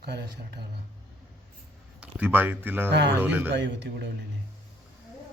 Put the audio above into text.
काळ्या शर्टाला. ती बाई तिला उडवलेलं. हा, हीच बाई होती उडवलेली.